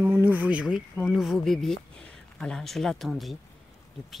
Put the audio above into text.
Mon nouveau jouet, mon nouveau bébé. Voilà, je l'attendais depuis.